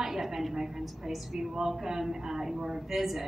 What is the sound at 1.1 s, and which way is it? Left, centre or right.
A woman's voice, centre.